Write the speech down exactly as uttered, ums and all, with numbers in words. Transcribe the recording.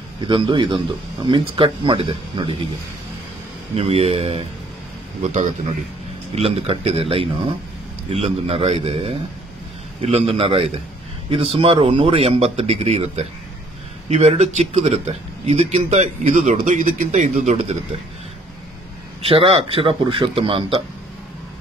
ಇದೊಂದು ಇದೊಂದು means cut ಮಾಡಿದೆ ನೋಡಿ, ಹೀಗೆ ನಿಮಗೆ ಗೊತ್ತಾಗುತ್ತೆ ನೋಡಿ. ಇಲ್ಲೊಂದು ಕಟ್ಟಿದೆ ಲೈನು, ಇಲ್ಲೊಂದು ನರ ಇದೆ, ಇಲ್ಲೊಂದು ನರ ಇದೆ. ಇದು ಸುಮಾರು ನೂರ ಎಂಬತ್ತು ಡಿಗ್ರಿ ಇರುತ್ತೆ. ಇವೆರಡು ಚಿಕ್ಕದಿರುತ್ತೆ, ಇದಕ್ಕಿಂತ ಇದು ದೊಡ್ಡದು, ಇದಕ್ಕಿಂತ ಇದು ದೊಡ್ಡದಿರುತ್ತೆ. ಕ್ಷರ ಅಕ್ಷರ ಪುರುಷೋತ್ತಮ ಅಂತ.